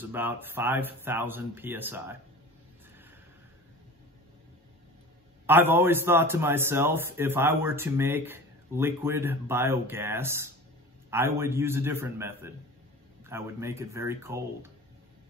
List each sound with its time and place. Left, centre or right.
0.0 s a man's voice: centre
5.5 s a man's voice: centre